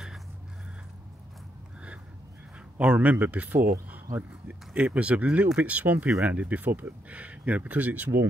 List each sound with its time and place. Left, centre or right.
2.8 s speech: right